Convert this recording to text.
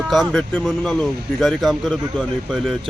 काम भेटते म्हणून आलो. बिगारी काम करत होतो आम्ही पहिले.